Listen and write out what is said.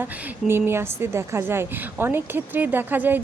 নেমে আসতে দেখা যায়। অনেক ক্ষেত্রেই দেখা যায়।